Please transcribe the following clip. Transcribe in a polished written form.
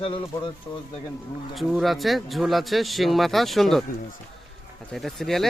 হলো বড় চোচ দেখেন, ঝুল দেখেন, চুর আছে, ঝুল আছে, শিং মাথা সুন্দর। আচ্ছা, এটা সিরিয়ালে।